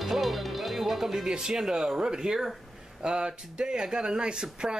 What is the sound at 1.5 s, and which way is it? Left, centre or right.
Speech, right.